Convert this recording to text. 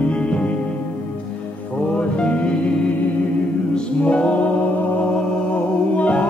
For here's more.